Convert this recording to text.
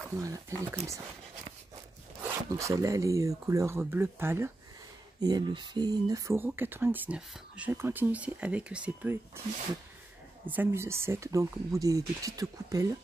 Voilà, elle est comme ça. Donc celle-là, elle est couleur bleu pâle. Et elle fait 9,99 €. Je continue avec ces petites amuse-sets, donc ou des petites coupelles.